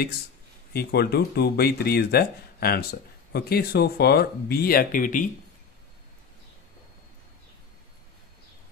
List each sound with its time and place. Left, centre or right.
0.7 s speech: left